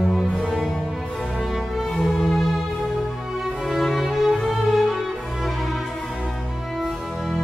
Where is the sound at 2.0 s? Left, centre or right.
Centre.